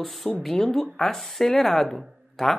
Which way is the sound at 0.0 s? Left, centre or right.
Centre.